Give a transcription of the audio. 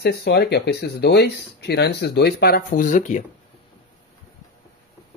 Acessório aqui, ó, com esses dois, tirando esses dois parafusos aqui, ó.